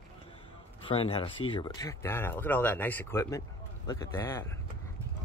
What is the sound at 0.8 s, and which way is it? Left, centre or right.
Speech, centre.